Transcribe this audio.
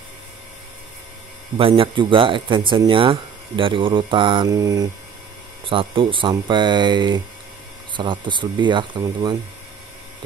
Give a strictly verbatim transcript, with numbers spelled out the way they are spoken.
Banyak juga extensionnya dari urutan satu sampai seratus lebih ya teman-teman.